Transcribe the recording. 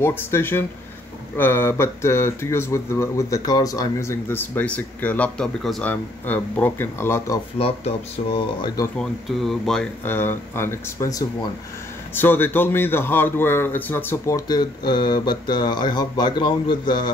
Workstation, but to use with the cars, I'm using this basic laptop because I'm broken a lot of laptops, so I don't want to buy an expensive one. So they told me the hardware it's not supported, but I have background with the